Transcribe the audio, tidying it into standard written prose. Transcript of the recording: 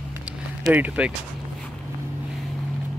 Ready to pick.